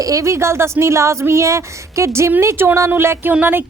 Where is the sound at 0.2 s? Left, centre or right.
Right.